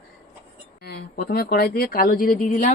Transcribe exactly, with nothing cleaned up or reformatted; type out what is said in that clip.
হ্যাঁ, প্রথমে কড়াই থেকে কালো জিরে দিয়ে দিলাম।